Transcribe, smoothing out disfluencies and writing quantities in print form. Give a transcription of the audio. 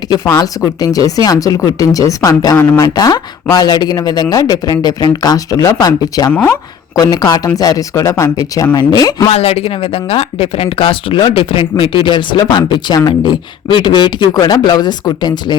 Falls కుట్టించేసి అంచులు కుట్టించేసి పంపామన్నమాట. వాళ్ళు అడిగిన విధంగా డిఫరెంట్ డిఫరెంట్ కాస్టుల్లో పంపించాము. కొన్ని కాటన్ శారీస్ కూడా పంపించామండి. వాళ్ళు అడిగిన విధంగా డిఫరెంట్ కాస్టుల్లో డిఫరెంట్ మెటీరియల్స్లో పంపించామండి. వీటికి కూడా బ్లౌజెస్ కుట్టించలేదు.